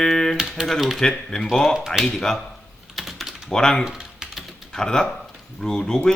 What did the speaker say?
해가지고 get member id가 뭐랑 다르다? 로그인.